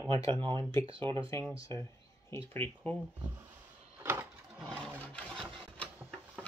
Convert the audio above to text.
Like an Olympic sort of thing, so he's pretty cool.